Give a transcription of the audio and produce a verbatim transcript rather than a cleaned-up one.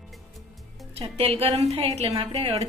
તેલ ગરમ થાય એટલે આપણે અડધી